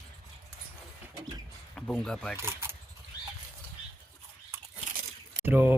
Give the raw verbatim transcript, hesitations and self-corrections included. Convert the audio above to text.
ભૂંગા party. મિત્રો.